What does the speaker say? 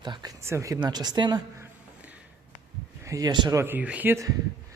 Так, це вхідна частина. Є широкий вхід.